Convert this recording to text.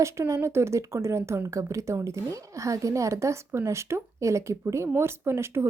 ಅಷ್ಟು ನಾನು ತುರಿದಿಟ್ಕೊಂಡಿರುವಂಥ ಒಣಕೊಬ್ಬರಿ ತೊಗೊಂಡಿದ್ದೀನಿ. ಹಾಗೆಯೇ ಅರ್ಧ ಸ್ಪೂನಷ್ಟು ಏಲಕ್ಕಿ ಪುಡಿ, 3 ಸ್ಪೂನಷ್ಟು.